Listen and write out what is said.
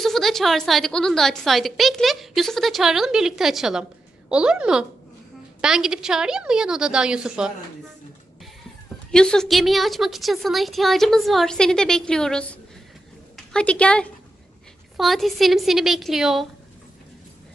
Yusuf'u da çağırsaydık, onun da açsaydık. Bekle, Yusuf'u da çağıralım, birlikte açalım. Olur mu? Ben gidip çağırayım mı yan odadan Yusuf'u? Yusuf, gemiyi açmak için sana ihtiyacımız var. Seni de bekliyoruz. Hadi gel. Fatih Selim seni bekliyor.